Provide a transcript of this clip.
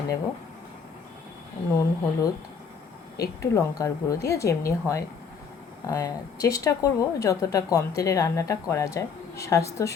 নেব। নুন, হলুদ, একটু লঙ্কার গুঁড়ো দিয়ে যেমনি হয়। চেষ্টা করব যতটা কম তেলে রান্নাটা করা যায়। স্বাস্থ্য।